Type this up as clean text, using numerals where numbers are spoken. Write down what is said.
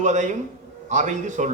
முழுவதையும் அறிந்து.